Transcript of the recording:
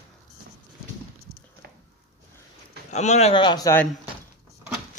I'm gonna go outside.